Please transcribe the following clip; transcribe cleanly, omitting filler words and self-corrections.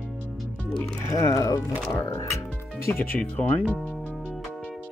We have our Pikachu coin.